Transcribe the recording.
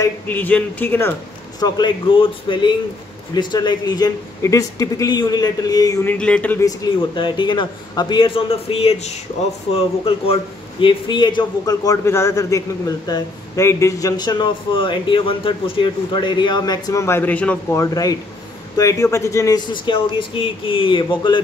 Like legion, ठीक है ना, stroke like growth, swelling, blister like lesion. It is typically unilateral, ये unilateral basically होता है, ठीक है ना। Appears on the free edge of vocal cord, ये free edge of vocal cord पे ज़्यादातर देखने को मिलता है, right. Disjunction of anterior 1/3 posterior 2/3 area, maximum vibration of cord, right. तो एटियोपैथोजेनेसिस क्या होगी इसकी कि वोकल